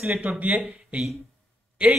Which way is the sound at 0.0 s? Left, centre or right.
Right.